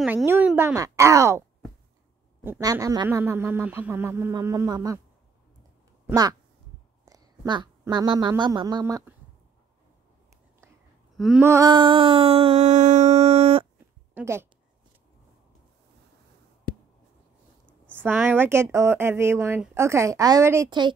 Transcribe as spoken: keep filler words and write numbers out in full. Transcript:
My new mama. Ow. Mama, mama, mama, mama, mama, mama, mama, mama. Ma. Ma, mama, mama, mama, mama. Ma. Okay. Fine, look at all everyone. Okay, I already take.